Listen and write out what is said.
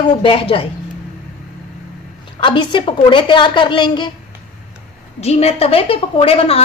वो बह जाए। अब इससे पकोड़े तैयार कर लेंगे। जी मैं तवे पे पकोड़े बना।